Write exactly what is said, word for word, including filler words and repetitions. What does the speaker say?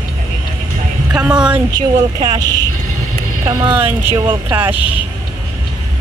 Come on, Jewel Cash. Come on, Jewel Cash.